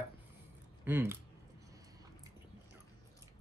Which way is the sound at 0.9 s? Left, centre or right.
Centre.